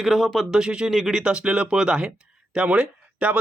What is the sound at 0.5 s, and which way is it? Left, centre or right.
Speech, centre.